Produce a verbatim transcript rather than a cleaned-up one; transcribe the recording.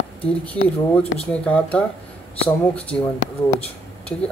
तिरखी रोज उसने कहा था सम्मुख जीवन रोज, ठीक है।